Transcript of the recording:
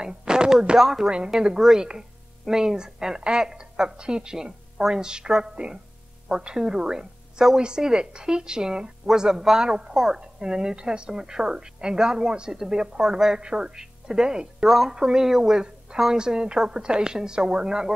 That word doctrine in the Greek means an act of teaching or instructing or tutoring. So we see that teaching was a vital part in the New Testament church, and God wants it to be a part of our church today. You're all familiar with tongues and interpretation, so we're not going